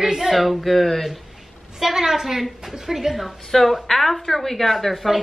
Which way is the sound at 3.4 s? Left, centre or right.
Centre.